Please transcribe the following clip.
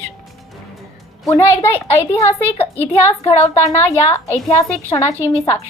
पुन्हा एकदा ऐतिहासिक इतिहास घडवताना या ऐतिहासिक क्षणाची मी साक्षी.